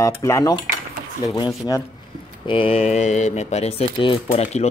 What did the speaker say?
Plano, les voy a enseñar. Me parece que por aquí lo